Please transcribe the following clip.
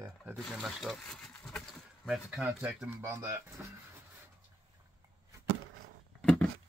Yeah, I think I messed up. I might have to contact them about that.